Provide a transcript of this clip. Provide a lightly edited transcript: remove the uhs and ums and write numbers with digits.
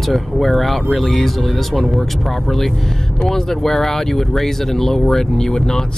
To wear out really easily. This one works properly. The ones that wear out, you would raise it and lower it and you would not